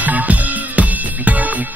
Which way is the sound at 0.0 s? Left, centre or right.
Right.